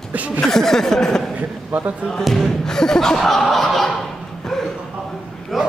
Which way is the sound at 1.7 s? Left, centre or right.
Right.